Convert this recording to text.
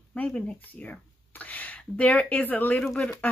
Maybe next year. There is a little bit.